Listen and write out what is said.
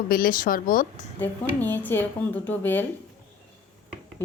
বেলের শরবত। দেখুন, নিয়েছি এরকম দুটো বেল।